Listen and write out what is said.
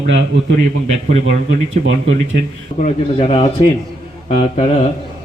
আমরা উত্তরী এবং ব্যাট করে বরণ করে নিচ্ছি, বরণ করে নিচ্ছেন করার জন্য যারা আছেন তারা।